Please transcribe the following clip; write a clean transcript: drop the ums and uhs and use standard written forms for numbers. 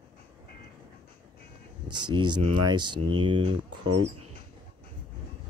You see his nice new coat.